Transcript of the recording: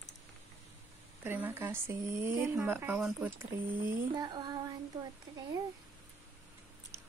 Terima kasih Mbak Wawan Putri. Mbak Wawan Putri.